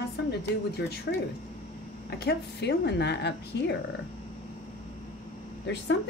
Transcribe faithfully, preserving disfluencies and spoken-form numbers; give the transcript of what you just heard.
Has something to do with your truth. I kept feeling that up here. There's something.